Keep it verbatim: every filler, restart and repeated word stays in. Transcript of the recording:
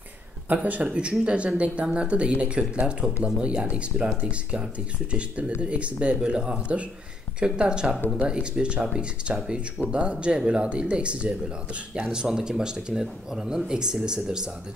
Arkadaşlar üçüncü dereceden denklemlerde de yine kökler toplamı, yani x bir artı x iki artı x üç eşittir nedir? Eksi b bölü a'dır. Kökler çarpımı da x bir çarpı x iki çarpı üç burada c bölü a değil de eksi c bölü a'dır. Yani sondaki baştakinin oranının eksilisidir sadece.